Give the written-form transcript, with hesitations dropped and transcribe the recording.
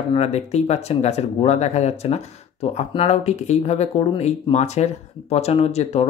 আপনারা দেখতেই পাচ্ছেন গাছের গোড়া দেখা যাচ্ছে না। তো আপনারাও ঠিক এইভাবে করুন। এই মাছের পচানোর যে তরল।